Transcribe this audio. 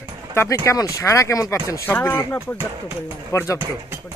তো আপনি কেমন সাড়া কেমন পাচ্ছেন সব মিলিয়ে? আপনার পর্যাপ্ত পরিমাণ। পর্যাপ্ত।